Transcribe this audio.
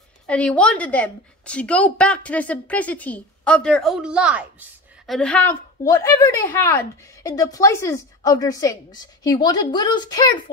And he wanted them to go back to the simplicity of their own lives and have whatever they had in the places of their things. He wanted widows cared for.